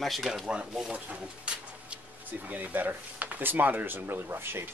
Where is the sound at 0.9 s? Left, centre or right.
Right.